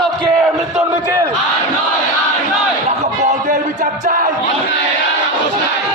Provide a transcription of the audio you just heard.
কে মৃত্যুর মিছিল? রাঘব বোয়ালদের বিচার চাই।